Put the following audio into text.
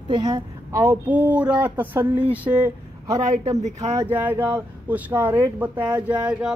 हैं और पूरा तसल्ली से हर आइटम दिखाया जाएगा, उसका रेट बताया जाएगा।